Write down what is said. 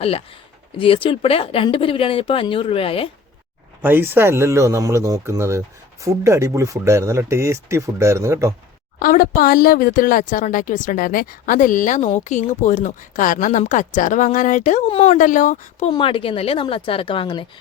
അല്ല, GST ഉൾപ്പെടെ 2 പേര് ബിരിയാണി ഇപ്പോൾ 500 രൂപയായേ. പൈസ അല്ലല്ലോ നമ്മൾ നോക്കുന്നത്, ഫുഡ് അടിപൊളി ഫുഡായിരുന്നു, നല്ല ടേസ്റ്റി ഫുഡായിരുന്നു കേട്ടോ. അവിടെ പല വിധത്തിലുള്ള അച്ചാർ ഉണ്ടാക്കി വെച്ചിട്ടുണ്ടായിരുന്നേ. അതെല്ലാം നോക്കി ഇങ്ങ് പോരുന്നു. കാരണം നമുക്ക് അച്ചാർ വാങ്ങാനായിട്ട് ഉമ്മ ഉണ്ടല്ലോ. അപ്പോൾ ഉമ്മ അടിക്കുന്നല്ലേ നമ്മൾ അച്ചാറൊക്കെ വാങ്ങുന്നത്.